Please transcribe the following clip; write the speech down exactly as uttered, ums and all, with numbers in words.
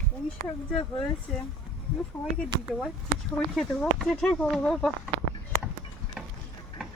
পুঁই শাক যা হয়েছে, আমি সবাইকে দিতে পারছি, সবাই খেতে পারছে, এটাই বড় ব্যাপার।